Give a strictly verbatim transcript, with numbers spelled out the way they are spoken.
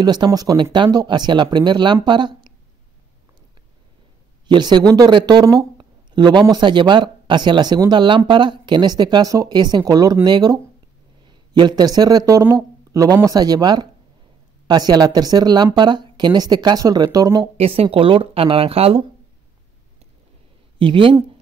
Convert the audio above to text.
Lo estamos conectando hacia la primera lámpara y el segundo retorno lo vamos a llevar hacia la segunda lámpara, que en este caso es en color negro, y el tercer retorno lo vamos a llevar hacia la tercera lámpara, que en este caso el retorno es en color anaranjado. Y bien,